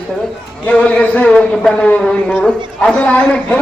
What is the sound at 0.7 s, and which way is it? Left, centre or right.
A man's voice, centre.